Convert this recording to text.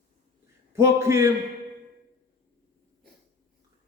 Поки.